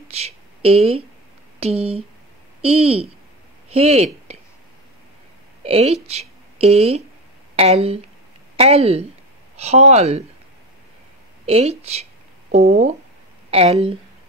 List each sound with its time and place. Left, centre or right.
0.1 s speech: centre
5.6 s a woman's voice: centre
11.4 s speech: centre